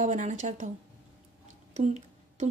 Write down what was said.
बनाना चाहता हूँ। तुम।